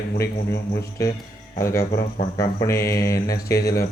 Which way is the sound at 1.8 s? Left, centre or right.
Left.